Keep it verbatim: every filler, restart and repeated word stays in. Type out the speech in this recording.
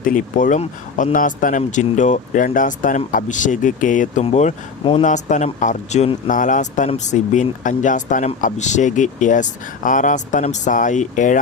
ഇപ്പോഴും ഒന്നാം സ്ഥാനം ജിൻഡോ, രണ്ടാം സ്ഥാനം അഭിഷേക് കെ എത്തുമ്പോൾ മൂന്നാം സ്ഥാനം അർജുൻ, നാലാം സ്ഥാനം സിബിൻ, അഞ്ചാം സ്ഥാനം അഭിഷേക് എസ്, ആറാം സ്ഥാനം സായി, ഏഴാം.